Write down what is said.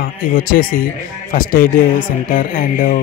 ఇవి వచ్చేసి first aid centre and.